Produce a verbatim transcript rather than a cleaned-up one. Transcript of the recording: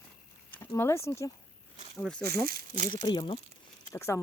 Малесенькі, але все одно дуже приємно. Так само.